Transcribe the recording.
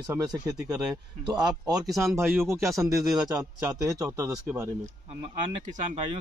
समय से खेती कर रहे हैं, तो आप और किसान भाइयों को क्या संदेश देना चाहते हैं 7410 के बारे में? हम अन्य किसान भाइयों।